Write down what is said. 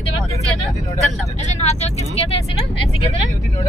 वक्त कैसे किया था? गंदा। ऐसे नहाते वक्त कैसे किया था? ऐसे ना, ऐसे किया था ना।